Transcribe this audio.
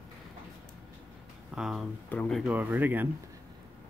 But I'm going to go over it again.